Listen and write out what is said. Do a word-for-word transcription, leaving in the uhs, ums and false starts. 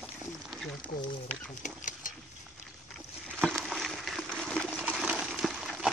យកគោវារត់ទៅ។